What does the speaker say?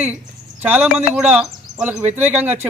చాలామంది కూడా వాళ్ళకు వ్యతిరేకంగా.